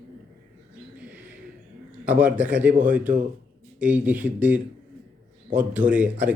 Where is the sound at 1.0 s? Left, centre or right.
Centre.